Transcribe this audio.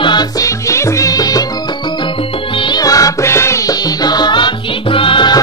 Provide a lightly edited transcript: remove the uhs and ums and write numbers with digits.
Wasikizi niwape ilo hakika.